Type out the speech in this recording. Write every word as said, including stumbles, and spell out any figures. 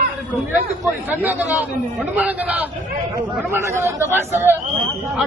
నువ్వేంటి పోయి సన్నే కదా, అనుమానం కదా, అనుమానం కదా, దబాయిస్తావే.